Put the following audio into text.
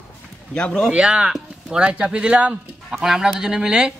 Yeah bro. ইয়া, কড়াই চাপিয়ে দিলাম। এখন আমরা দুজনে মিলে।